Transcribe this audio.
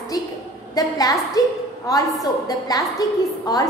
The plastic is also.